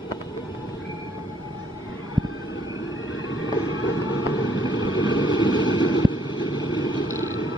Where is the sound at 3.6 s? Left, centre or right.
Right.